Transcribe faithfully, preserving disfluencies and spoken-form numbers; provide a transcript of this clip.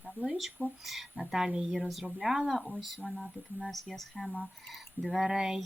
Табличку. Наталія її розробляла. Ось вона тут у нас є схема дверей.